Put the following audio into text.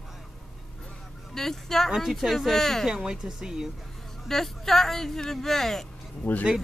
There's something to the Auntie Tay says she can't wait to see you. There's something to the back. They